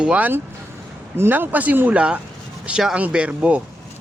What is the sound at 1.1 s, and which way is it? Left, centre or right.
Speech, right.